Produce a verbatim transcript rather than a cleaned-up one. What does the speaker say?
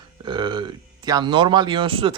Ee, yani normal iyonsuz da.